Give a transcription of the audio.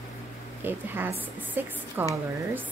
It has 6 colors.